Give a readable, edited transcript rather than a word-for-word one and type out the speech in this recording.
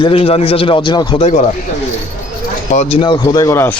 জানিয়ে সেটা অরিজিনাল খোদাই করা, অরিজিনাল খোদাই করা আছে।